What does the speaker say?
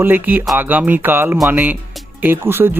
কি আগামীকাল মানে 21শে